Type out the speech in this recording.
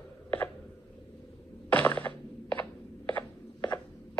(no speech)